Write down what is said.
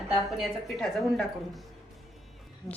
आता आपण याचा पिठाचा हुंडा करू.